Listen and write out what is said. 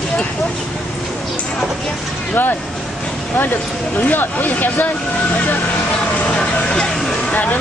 Rồi. Thôi được, đúng rồi. Ôi, khéo rơi. Khéo rơi. Nào đưa.